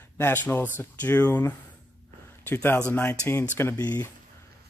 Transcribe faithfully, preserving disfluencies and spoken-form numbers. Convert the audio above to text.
Nationals, June two thousand nineteen. It's gonna be